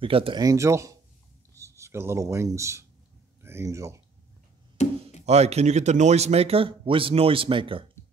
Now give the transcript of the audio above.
We got the angel. It's got little wings. The angel. All right, can you get the noisemaker? Where's the noisemaker?